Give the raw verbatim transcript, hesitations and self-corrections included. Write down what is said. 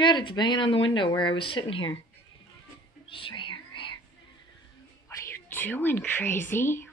God, it's banging on the window where I was sitting here. Just right here, right here. What are you doing, crazy?